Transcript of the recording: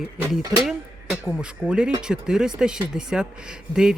літри. В такому ж кольорі 469.